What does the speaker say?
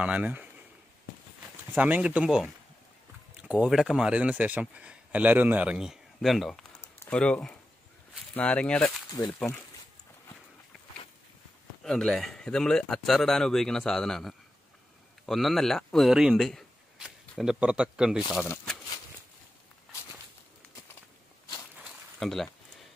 കാണാൻ. സമയം കിട്ടുമ്പോൾ കോവിഡൊക്കെ മാറിയതിന് ശേഷം എല്ലാവരും ഒന്ന് ഇറങ്ങി. ഇത് കണ്ടോ, ഓരോ നാരങ്ങയുടെ വലിപ്പം ഉണ്ടല്ലേ. ഇത് നമ്മൾ അച്ചാറിടാൻ ഉപയോഗിക്കുന്ന സാധനമാണ്. ഒന്നൊന്നല്ല, വേറെയുണ്ട്. ഇതിന്റെ പുറത്തൊക്കെ ഉണ്ട് ഈ സാധനം, കണ്ടില്ലേ.